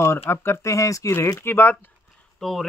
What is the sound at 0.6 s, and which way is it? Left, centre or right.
Speech, left.